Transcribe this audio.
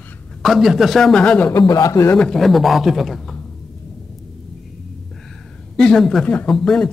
قد يتسامى هذا الحب العقلي لأنك تحب بعاطفتك. إذا ففي حبين.